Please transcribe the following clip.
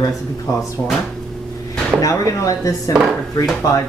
Recipe calls for. Now we're going to let this simmer for 3 to 5